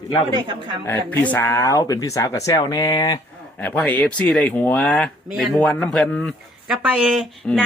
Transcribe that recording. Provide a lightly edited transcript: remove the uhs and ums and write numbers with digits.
เล่า ได้ขำๆกัน พี่สาวเป็นพี่สาวกับแซวแน่เพราะให้ FC ได้หัว แม่น ได้มวนน้ำเพลิน ก็ไป